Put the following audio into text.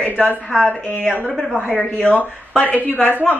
It does have a little bit of a higher heel, but if you guys want